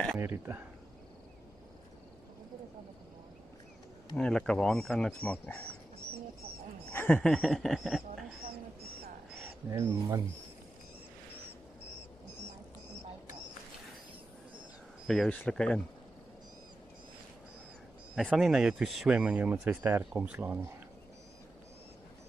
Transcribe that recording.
Die riete. Nee, lekker waan kan niks maak nie. Nee man. Vir jou sluk hy in. Hy sal nie na jou toe swem en jou met sy stert kom slaan nie.